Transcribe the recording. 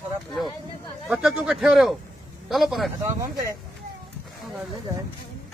लो बच्चों क्यों इकट्ठे हो रहे हो? चलो पर।